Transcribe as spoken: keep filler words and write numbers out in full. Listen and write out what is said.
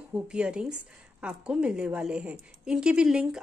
Hoop earrings आपको मिलने वाले हैं। इनकी भी लिंक।